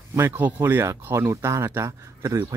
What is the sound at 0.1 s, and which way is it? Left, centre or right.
Speech, right.